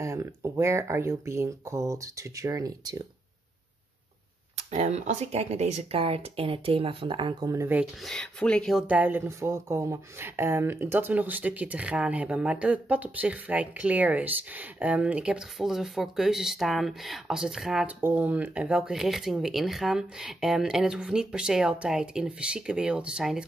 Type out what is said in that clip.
Where are you being called to journey to? Als ik kijk naar deze kaart en het thema van de aankomende week, voel ik heel duidelijk naar voren komen dat we nog een stukje te gaan hebben, maar dat het pad op zich vrij clear is. Ik heb het gevoel dat we voor keuzes staan als het gaat om welke richting we ingaan. En het hoeft niet per se altijd in de fysieke wereld te zijn. Dit